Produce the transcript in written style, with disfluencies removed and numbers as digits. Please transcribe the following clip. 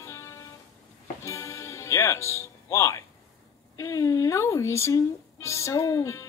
Yes. Why? No reason. So.